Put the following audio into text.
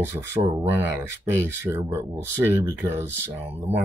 Have sort of run out of space here, but we'll see because the market.